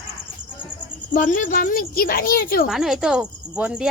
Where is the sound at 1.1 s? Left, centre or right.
Left.